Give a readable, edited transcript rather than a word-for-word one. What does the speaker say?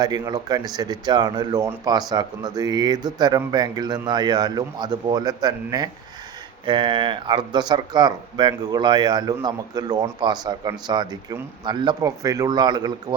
കാര്യങ്ങളൊക്കെ അനുസരിച്ചാണ് ലോൺ പാസ്സാക്കുന്നത്. ഏത് തരം ബാങ്കിൽ നിന്നായാലും അതുപോലെ തന്നെ അർദ്ധ സർക്കാർ ബാങ്കുകളായാലും നമുക്ക് ലോൺ പാസ്സാക്കാൻ സാധിക്കും. നല്ല പ്രൊഫൈലുള്ള ആളുകൾക്ക്.